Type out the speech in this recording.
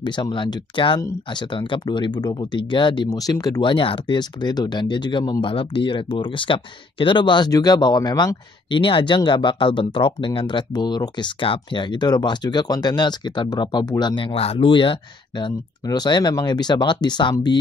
Bisa melanjutkan Asia Talent Cup 2023 di musim keduanya, artinya seperti itu. Dan dia juga membalap di Red Bull Rookies Cup. Kita udah bahas juga bahwa memang ini aja nggak bakal bentrok dengan Red Bull Rookies Cup ya. Kita udah bahas juga kontennya sekitar berapa bulan yang lalu ya. Dan menurut saya memang ya bisa banget disambi.